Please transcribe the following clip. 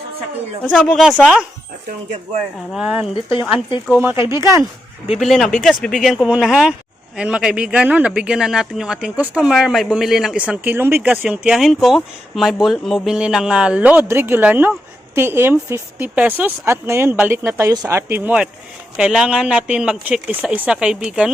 Sa kilo. Unsa bugas ha? Atong Jaguar. Aran, dito yung auntie ko, mga kaibigan. Bibili ng bigas, bibigyan ko muna ha. Ayan mga kaibigan, no, nabigyan na natin yung ating customer. May bumili ng 1 kilong bigas, yung tiyahin ko. May bumili ng load regular, no? TM 50 pesos. At ngayon, balik na tayo sa ating work. Kailangan natin mag-check isa-isa, kaibigan.